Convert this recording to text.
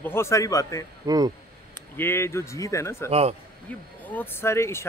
बहुत सारी बातें। ये जो जीत है ना सर, ये बहुत सारे।